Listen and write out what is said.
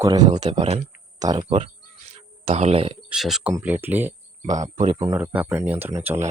করে ফেলতে পারেন তার উপর, তাহলে শেষ কমপ্লিটলি বা পরিপূর্ণরূপে আপনার নিয়ন্ত্রণে চলে।